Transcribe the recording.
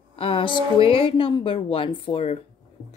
Square number 1 for